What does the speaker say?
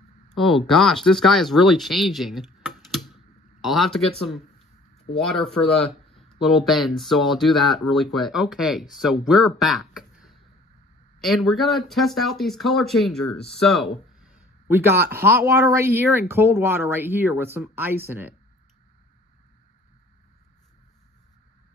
Oh gosh, this guy is really changing. I'll have to get some water for the little bends, so I'll do that really quick. Okay, so we're back. And we're gonna test out these color changers. So we got hot water right here and cold water right here with some ice in it.